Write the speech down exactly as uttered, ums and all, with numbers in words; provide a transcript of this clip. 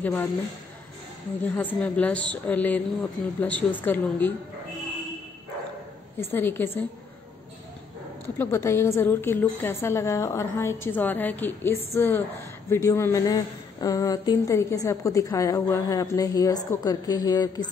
के बाद में। तो यहाँ से मैं ब्लश ले रही हूँ, अपना ब्लश यूज़ कर लूँगी इस तरीके से। तो आप लोग बताइएगा ज़रूर कि लुक कैसा लगा। और हाँ, एक चीज़ और है कि इस वीडियो में मैंने तीन तरीके से आपको दिखाया हुआ है अपने हेयर्स को करके, हेयर किस।